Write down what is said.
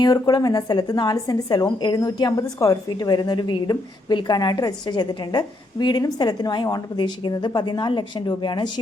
നീർക്കുളം എന്ന സ്ഥലത്ത് 4 സെന്റ് സ്ഥലവും 750 സ്ക്വയർ ഫീറ്റ് വരുന്ന ഒരു വീടും വിൽക്കാനായിട്ട് രജിസ്റ്റർ ചെയ്തിട്ടുണ്ട്. വീടിനും സ്ഥലത്തിനുമായി ഓണർ പ്രതീക്ഷിക്കുന്നത് 14 ലക്ഷം രൂപയാണ്.